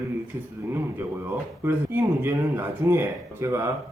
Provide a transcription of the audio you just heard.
일으킬 수도 있는 문제고요. 그래서 이 문제는 나중에 제가